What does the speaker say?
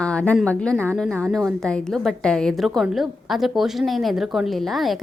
ನನ್ನ ಮಗಳು ನಾನು ನಾನು ಅಂತ ಇದ್ಲು, ಬಟ್ ಎದ್ರುಕೊಂಡ್ಲು. ಆದರೆ ಪೋಷಣ ಏನು ಎದ್ರುಕೊಂಡ್ಲಿಲ್ಲ. ಯಾಕಂದರೆ.